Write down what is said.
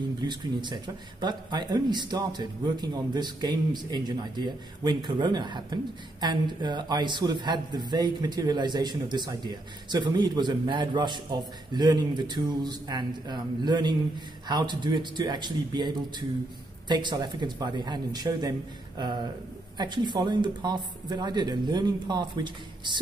Blue screen, etc. But I only started working on this games engine idea when Corona happened, and I sort of had the vague materialization of this idea. So for me, it was a mad rush of learning the tools and learning how to do it to actually be able to take South Africans by their hand and show them actually following the path that I did, a learning path which